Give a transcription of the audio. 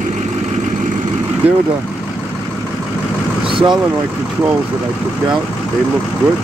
There are the solenoid controls that I took out. They look good.